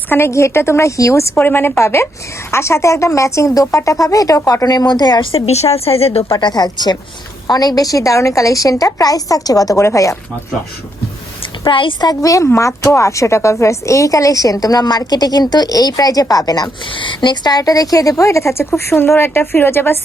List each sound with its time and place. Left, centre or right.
0.1 s speech: left
1.4 s a woman's voice: left
6.4 s a woman's voice: left
9.8 s speech: left
11.6 s speech: left
12.5 s speech: left
17.2 s a woman's voice: left